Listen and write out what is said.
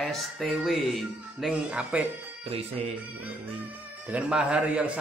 STW ning apik kerise ngono kuwi. Dengan mahar yang